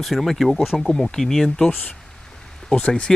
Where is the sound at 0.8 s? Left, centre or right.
Centre.